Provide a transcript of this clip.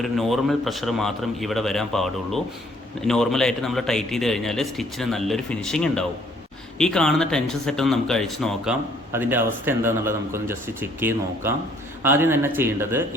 ഒരു normal pressure മാത്രം ഇവിടെ വരാൻ പാടുള്ളൂ. നോർമലായിട്ട് നമ്മൾ ടൈറ്റ് ചെയ്ത് കഴിഞ്ഞാൽ സ്റ്റിച്ചിന് നല്ലൊരു ഫിനിഷിംഗ് ഉണ്ടാവും. ഈ കാണുന്ന ടെൻഷൻ സെറ്റ് നമുക്ക് അഴിച്ച് നോക്കാം. അതിന്റെ അവസ്ഥ എന്താണെന്നുള്ളത് നമുക്കൊന്ന് ജസ്റ്റ് ചെക്ക് ചെയ്ത് നോക്കാം. ആദ്യം തന്നെ ചെയ്യേണ്ടത്,